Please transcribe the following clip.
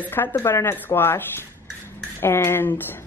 Cut the butternut squash and